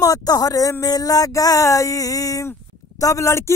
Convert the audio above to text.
तोहरे में लगाई। तब लड़की।